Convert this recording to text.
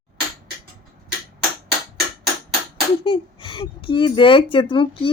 কি দেখছে তুমি কি?